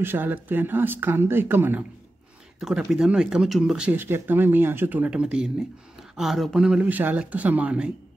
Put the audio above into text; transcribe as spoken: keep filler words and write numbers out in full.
විශාලත්වයන් හා ස්කන්ධ එකම නම්. එතකොට අපි දන්නවා එකම චුම්බක ක්ෂේත්‍රයක් තමයි මේ අංශ තුනටම තියෙන්නේ. ආරෝපණවල විශාලත්ව සමානයි.